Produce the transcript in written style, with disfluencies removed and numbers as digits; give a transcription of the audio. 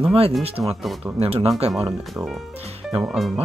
の前で見せてもらったことね、もちろん何回もあるんだけど、いやもうマ